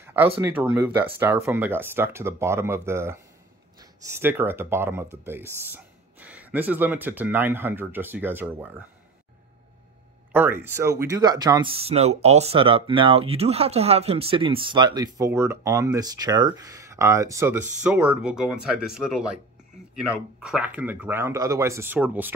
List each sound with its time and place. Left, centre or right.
0.0 s a sound: centre
0.4 s speech: centre
10.3 s speech: centre